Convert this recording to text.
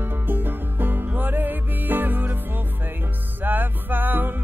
What a beautiful face I've found.